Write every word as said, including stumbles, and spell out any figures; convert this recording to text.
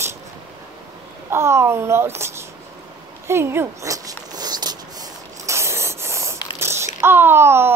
Oh no. Hey you. Oh.